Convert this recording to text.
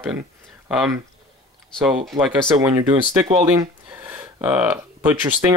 So like I said, when you're doing stick welding, put your stinger.